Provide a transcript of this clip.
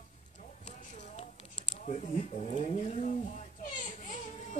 But he, oh.